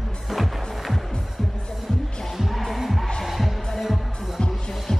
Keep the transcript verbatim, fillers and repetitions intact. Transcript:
Everybody.